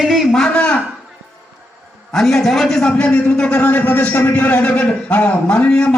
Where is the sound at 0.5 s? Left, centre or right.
Left.